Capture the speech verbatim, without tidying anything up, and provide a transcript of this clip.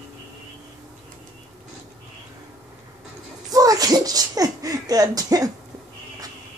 Fucking shit. God damn.